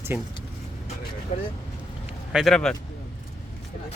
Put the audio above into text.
వచ్చింది. హైదరాబాద్.